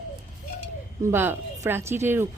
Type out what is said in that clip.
বা প্রাচীরের।